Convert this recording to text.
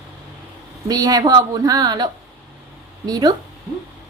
บีให้พ่อบุญห้าแล้ว บีดู